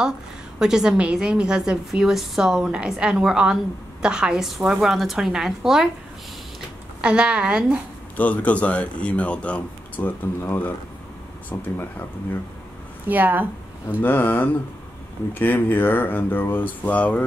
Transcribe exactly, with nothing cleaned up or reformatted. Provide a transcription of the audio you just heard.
Which is amazing because the view is so nice, and we're on the highest floor. We're on the twenty-ninth floor. And then that was because I emailed them to let them know that something might happen here. Yeah. And then we came here and there was flowers.